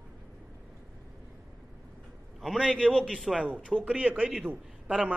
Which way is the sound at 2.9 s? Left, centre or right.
Centre.